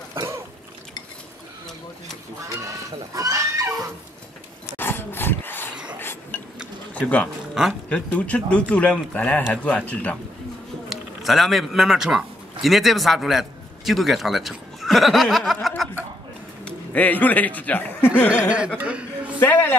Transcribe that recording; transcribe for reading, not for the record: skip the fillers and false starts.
这个啊，这都吃都走了，咱俩还做吃着？咱俩慢慢吃嘛。今天再不杀猪了，就都该上来吃。哎，又来一只这。3万。